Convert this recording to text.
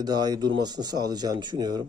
Daha iyi durmasını sağlayacağını düşünüyorum.